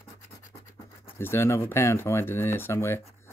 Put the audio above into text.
Is there another pound hiding in here somewhere?